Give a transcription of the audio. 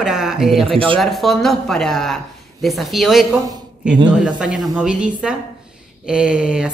Para recaudar fondos para Desafío Eco, que todos los años nos moviliza.